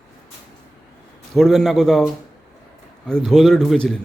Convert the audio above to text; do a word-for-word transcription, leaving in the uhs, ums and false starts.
ধরবেন না কোথাও, হয়তো ধরে ধরে ঢুকেছিলেন।